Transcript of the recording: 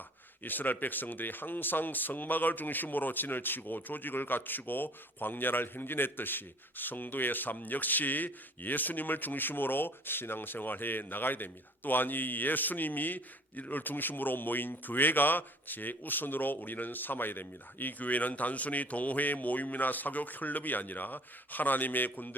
이스라엘 백성들이 항상 성막을 중심으로 진을 치고 조직을 갖추고 광야를 행진했듯이 성도의 삶 역시 예수님을 중심으로 신앙생활해 나가야 됩니다. 또한 이 예수님이 중심으로 모인 교회가 제우선으로 우리는 삼아야 됩니다. 이 교회는 단순히 동호회 모임이나 사교 클럽이 아니라 하나님의 군대.